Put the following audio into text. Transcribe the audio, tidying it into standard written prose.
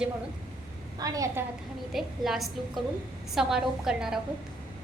म्हणून. आणि आता आता आम्ही इथे लास्ट लुक करून समारोप करणार आहोत.